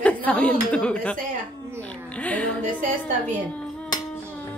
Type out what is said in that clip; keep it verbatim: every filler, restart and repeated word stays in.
No, Está bien de donde duro. Sea. De donde sea está bien.